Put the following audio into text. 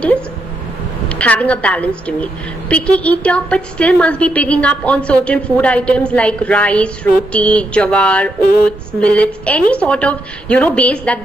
Is having a balanced meal. Picky eater, but still must be picking up on certain food items like rice, roti, jawar, oats, millets, any sort of, base that